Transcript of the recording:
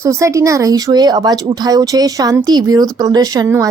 સોસાયટીના રહીશોએ અવાજ ઉઠાવ્યો છે. શાંતિ વિરોધ પ્રદર્શનનું.